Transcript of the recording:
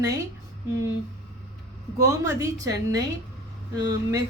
Gomathi Chennai.